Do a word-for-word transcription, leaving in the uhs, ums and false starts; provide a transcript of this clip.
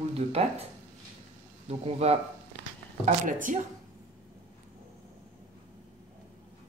De pâte. Donc on va aplatir.